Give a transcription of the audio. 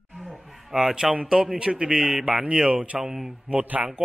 Trong top những chiếc TV bán nhiều trong một tháng qua.